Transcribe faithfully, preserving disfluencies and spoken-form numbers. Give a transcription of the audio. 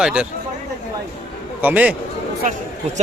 এটার কমে।